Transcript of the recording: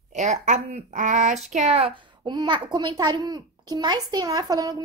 Acho que é o comentário que mais tem lá falando